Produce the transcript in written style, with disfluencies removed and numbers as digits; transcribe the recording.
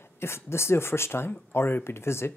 If this is your first time or a repeat visit,